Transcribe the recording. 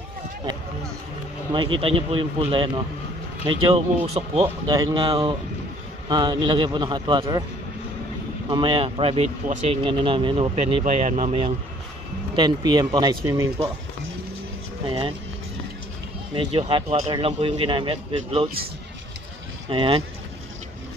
Makikita nyo po yung pool, ayan, oh. Medyo umuusok po dahil nga oh, nilagay po ng hot water. Mamaya, private po kasi yung ano namin, open pa yan mamayang 10 PM po, night swimming po. Ayan. Medyo hot water lang po yung ginamit with floats. Ayan.